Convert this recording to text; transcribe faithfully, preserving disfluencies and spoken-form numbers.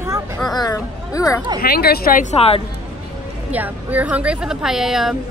Uh-uh. We were Hunger strikes hard. Yeah, we were hungry for the paella.